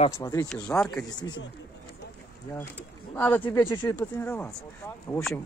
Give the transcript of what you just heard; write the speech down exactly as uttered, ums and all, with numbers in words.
Так, смотрите, жарко, действительно. Я... Надо тебе чуть-чуть потренироваться. В общем,